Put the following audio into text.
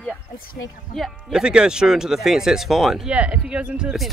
Yeah. And sneak up on Yeah. If it goes through into the fence, that's fine. Yeah, if he goes into the fence.